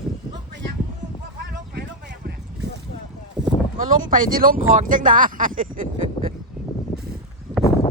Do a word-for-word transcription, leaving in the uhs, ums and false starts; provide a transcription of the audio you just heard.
มาลงไปที่ลงของจังได้